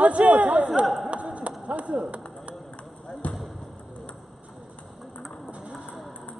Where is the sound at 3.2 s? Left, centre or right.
Left.